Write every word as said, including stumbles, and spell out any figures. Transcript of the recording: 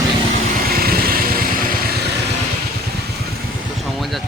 তো সময় যাচ্ছে।